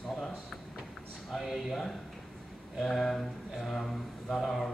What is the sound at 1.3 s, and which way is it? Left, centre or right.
Speech, centre.